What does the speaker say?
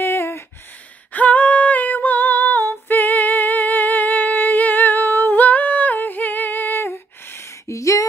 I won't fear, you are here. You.